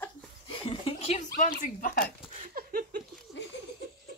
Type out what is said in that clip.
He keeps bouncing back.